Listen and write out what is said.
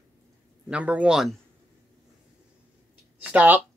Number 1. Stop.